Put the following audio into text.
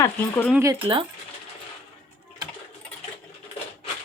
Marking करून घेतलं.